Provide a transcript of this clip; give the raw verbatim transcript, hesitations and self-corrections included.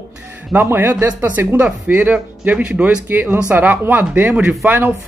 Na manhã desta segunda-feira, dia vinte e dois, que lançará uma demo de Final